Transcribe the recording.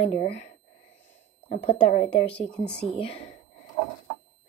I'll put that right there so you can see.